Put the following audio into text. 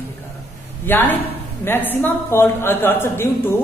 के कारण। यानी maximum fault occurs due to।